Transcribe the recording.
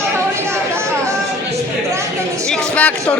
X Factor.